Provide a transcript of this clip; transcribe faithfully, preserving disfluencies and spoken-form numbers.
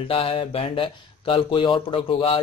है, बैंड है, कल कोई और प्रोडक्ट होगा।